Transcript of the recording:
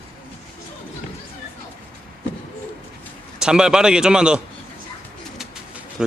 잔발 빠르게 좀만 더.